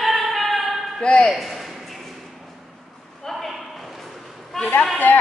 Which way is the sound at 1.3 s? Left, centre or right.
Centre.